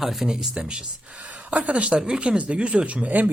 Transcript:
Harfini istemişiz. Arkadaşlar, ülkemizde yüz ölçümü en büyük